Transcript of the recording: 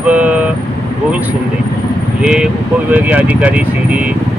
गोविंद शिंदे हे उपविभागीय अधिकारी शिर्डी.